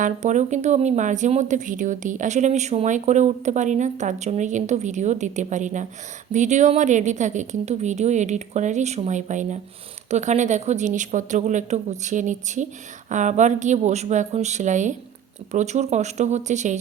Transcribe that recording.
তারপরেও কিন্তু আমি মাঝে মধ্যে ভিডিও দিই। আসলে আমি সময় করে উঠতে পারি না, তার জন্যই কিন্তু ভিডিও দিতে পারি না। ভিডিও আমার রেডি থাকে, কিন্তু ভিডিও এডিট করারই সময় পাই না। তো এখানে দেখো জিনিসপত্রগুলো একটু গুছিয়ে নিচ্ছি, আবার গিয়ে বসবো এখন সেলাইয়ে। প্রচুর কষ্ট হচ্ছে সেই।